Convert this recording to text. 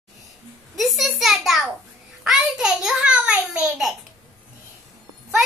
This is the dough. I'll tell you how I made it.